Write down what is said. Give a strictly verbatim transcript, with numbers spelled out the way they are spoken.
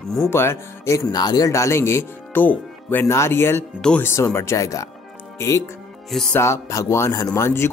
मुंह पर एक नारियल डालेंगे तो वह नारियल दो हिस्सों में बढ़ जाएगा। एक हिस्सा भगवान हनुमान जी।